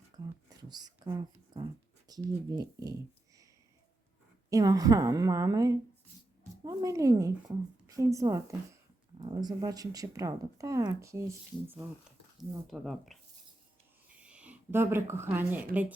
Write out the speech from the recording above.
Truskawka, kiwi i mamy лінійку 5 злотих. Але zobaczymy, чи правда. Так, є 5 злотих. Ну, то добре. Добре, кохані, летіть.